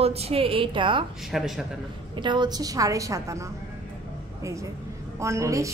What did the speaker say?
হচ্ছে এটা 7.5 আনা। এটা হচ্ছে 7.5 আনা। এই যে অনলি।